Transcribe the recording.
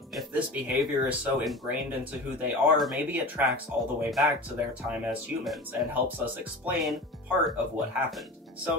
If this behavior is so ingrained into who they are, maybe it tracks all the way back to their time as humans and helps us explain part of what happened. So